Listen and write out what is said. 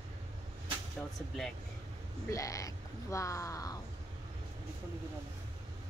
এটা হচ্ছে black. Black, wow.